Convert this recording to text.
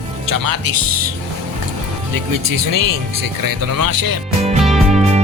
Kamatis. Liquid seasoning, sekreto ng mga chef.